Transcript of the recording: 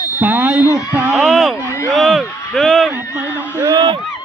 ไปลูกไป เอา ดึง ดึง ไหมน้องบัว ดึง